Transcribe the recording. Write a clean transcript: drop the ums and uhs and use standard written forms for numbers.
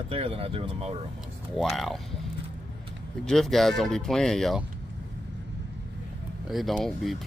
There than I do in the motor almost. Wow. The drift guys don't be playing, y'all. They don't be.